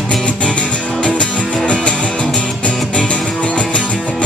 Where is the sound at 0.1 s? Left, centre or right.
Left.